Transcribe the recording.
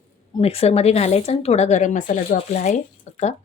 मिक्सरमध्ये घालायचा आणि थोडा गरम मसाला जो आपला आहे पक्का.